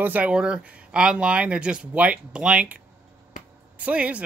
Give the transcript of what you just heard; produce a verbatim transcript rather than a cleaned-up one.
I order online. They're just white blank sleeves.